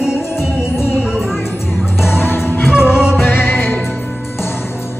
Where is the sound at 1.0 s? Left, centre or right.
Centre.